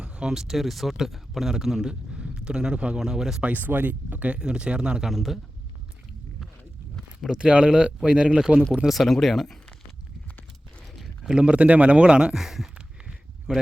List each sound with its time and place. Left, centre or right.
0.0 s speech: centre
3.4 s speech: right
4.4 s speech: centre
5.1 s speech: centre
7.3 s speech: centre
8.9 s speech: centre
11.3 s speech: right
12.4 s speech: centre
13.5 s speech: centre